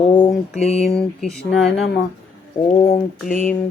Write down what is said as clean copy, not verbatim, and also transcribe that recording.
ওম ক্লীম কৃষ্ণায় নমঃ। ওম ক্লীম।